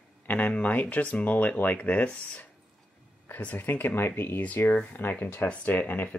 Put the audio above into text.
And I might just mull it like this, because I think it might be easier, and I can test it, and if